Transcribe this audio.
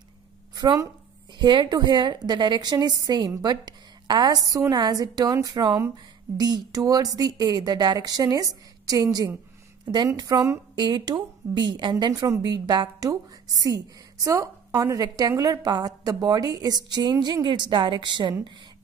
From here to here the direction is same, but as soon as it turns from D towards the A, the direction is changing. Then from A to B and then from B back to C. So on a rectangular path, the body is changing its direction.